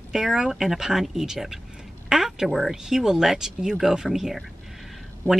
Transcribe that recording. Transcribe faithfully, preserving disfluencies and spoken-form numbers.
Pharaoh and upon Egypt. Afterward, he will let you go from here. When